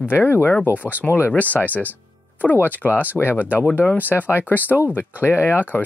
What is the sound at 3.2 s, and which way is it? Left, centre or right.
Speech, left.